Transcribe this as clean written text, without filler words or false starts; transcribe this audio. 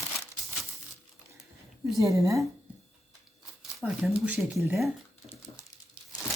Üzerine bakın bu şekilde.